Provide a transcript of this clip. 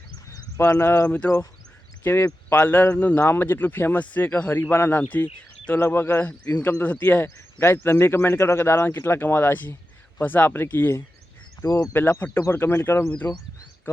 પણ મિત્રો, કે પાર્લરનું નામ જ એટલું ફેમસ છે કે હરિબાના નામથી તો લગભગ ઇન્કમ તો થતી હશે. ગાઈસ, તમે કમેન્ટ કરો કે દાડાના કેટલા કમાતા હશે, પછી આપણે કહીએ. તો પહેલાં ફટોફટ કમેન્ટ કરો મિત્રો.